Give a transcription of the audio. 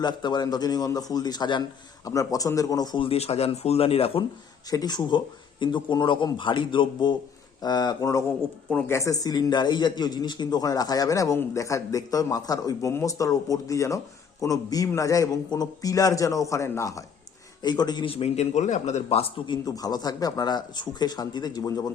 রাখতে পারেন, রজনীগন্ধা ফুল দিয়ে সাজান, আপনার পছন্দের কোনো ফুল দিয়ে সাজান, ফুলদানি রাখুন, সেটি শুভ। কিন্তু কোনো রকম ভারী দ্রব্য, কোনো রকম কোনো গ্যাসের সিলিন্ডার এই জাতীয় জিনিস কিন্তু ওখানে রাখা যাবে না। এবং দেখতে হবে মাথার ওই ব্রহ্মস্থলের ওপর দিয়ে যেন কোনো বিম না যায় এবং কোনো পিলার যেন ওখানে না হয়। এই কটি জিনিস মেনটেন করলে আপনাদের বাস্তু কিন্তু ভালো থাকবে, আপনারা সুখে শান্তিতে জীবনযাপন।